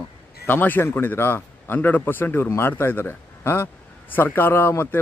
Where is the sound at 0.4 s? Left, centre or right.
Left.